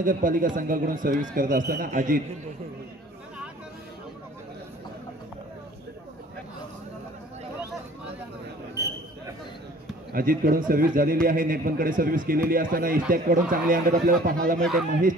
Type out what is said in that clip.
नगरपालिका संघाकडून सर्व्हिस करत असताना अजित कडून सर्व्हिस झालेली आहे. नेटपनकडे सर्व्हिस केलेली असताना इश्तियाक कडून चांगले अंडर आपल्याला पाहायला मिळते. महेश.